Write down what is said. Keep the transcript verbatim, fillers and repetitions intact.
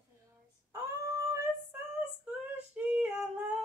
Oh, it's so squishy. I love.